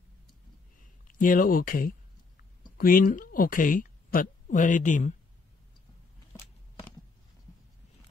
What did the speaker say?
Yellow okay, green okay, but very dim.